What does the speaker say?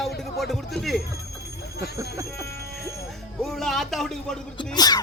வீட்டுக்கு போட்டு கொடுத்துட்டு, ஊர்ல ஆத்தா வீட்டுக்கு போட்டு கொடுத்துட்டு.